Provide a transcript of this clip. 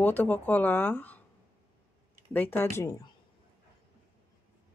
Outro eu vou colar deitadinho.